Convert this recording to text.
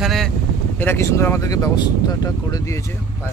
এখানে এরা কি সুন্দর আমাদেরকে ব্যবস্থাটা করে দিয়েছে।